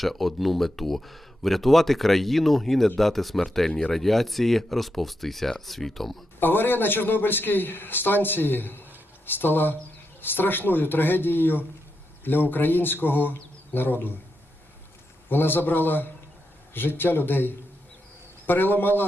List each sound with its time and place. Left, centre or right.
0.0 s speech: centre
6.4 s a man's voice: left
15.3 s a man's voice: left